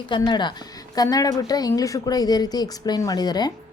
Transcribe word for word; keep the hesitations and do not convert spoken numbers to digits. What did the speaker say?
ಕನ್ನಡ ಕನ್ನಡ ಬಿಟ್ಟರೆ ಇಂಗ್ಲೀಷು ಕೂಡ ಇದೇ ರೀತಿ ಎಕ್ಸ್ಪ್ಲೈನ್ ಮಾಡಿದ್ದಾರೆ.